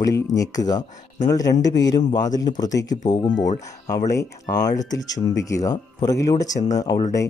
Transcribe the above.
ഞെക്കുക. നിങ്ങൾ രണ്ടുപേരും വാതിലിന് പുറത്തേക്ക് പോകുമ്പോൾ അവളെ ആഴത്തിൽ ചുംബിക്കുക. പുറകിലൂടെ ചെന്ന് അവളുടെ